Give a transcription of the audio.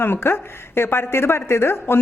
നമുക്ക് പരത്തിയത്.